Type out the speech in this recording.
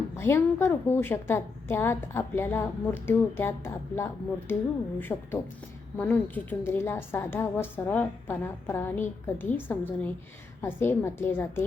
भयंकर होऊ शकतात. त्यात आपला मृत्यू होऊ शकतो. म्हणून चिचुंद्रीला साधा व सरळ प्राणी कधीही समजू नये असे म्हटले जाते.